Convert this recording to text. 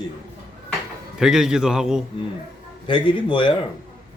백일기도 하고. 100일이 뭐야?